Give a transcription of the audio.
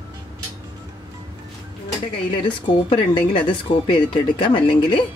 നിങ്ങളുടെ കയ്യിലൊരു സ്കൂപ്പർ ഉണ്ടെങ്കിൽ അത് സ്കൂപ്പ് ചെയ്തിട്ടെടുക്കാം, അല്ലെങ്കിൽ